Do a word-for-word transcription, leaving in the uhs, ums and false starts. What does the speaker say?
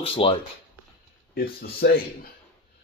Looks like it's the same.